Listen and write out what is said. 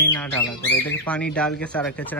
ना डाला करो। देखिए पानी डाल के सारा कचरा।